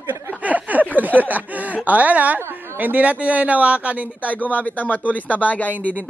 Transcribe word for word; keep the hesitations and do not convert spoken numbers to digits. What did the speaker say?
Ayan ha. Hindi natin yan hinawakan, hindi tayo gumamit ng matulis na bagay, hindi din.